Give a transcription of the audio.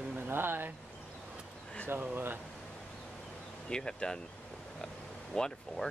Him and I. So you have done wonderful work.